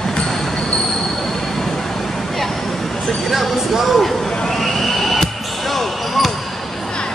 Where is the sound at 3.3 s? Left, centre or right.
Centre.